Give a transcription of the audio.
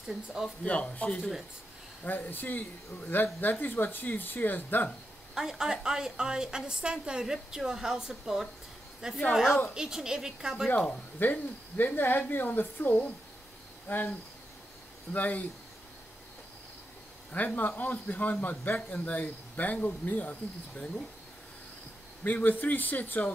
Afterwards. That is what she has done. I understand they ripped your house apart. They throw out each and every cupboard. Yeah. Then they had me on the floor, and they had my arms behind my back, and they bangled me. I think it's bangled me with three sets of.